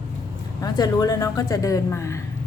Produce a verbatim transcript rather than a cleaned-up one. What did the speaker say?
น้องจะรู้แล้วน้องก็จะเดินมา